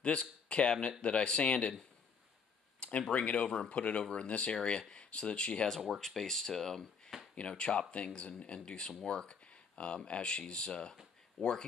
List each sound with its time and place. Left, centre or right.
0.0 s speech: left
2.8 s speech: left
5.9 s speech: centre
7.3 s speech: left
11.4 s speech: centre